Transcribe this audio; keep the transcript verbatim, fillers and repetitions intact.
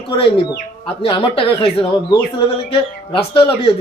করেই নিব। আপনি আমার টাকা খাইছেন, আমার বউ ছেলেমেয়েকে রাস্তায় লাভিয়ে।